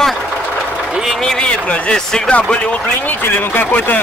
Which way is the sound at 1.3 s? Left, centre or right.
Centre.